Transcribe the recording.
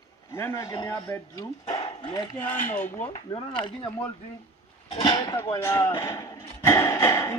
Na ĩno ĩngĩ nĩ ya bedroom, na ĩkĩhana ũguo, nĩ ũrona nginya molding ĩno ĩtagwo ya.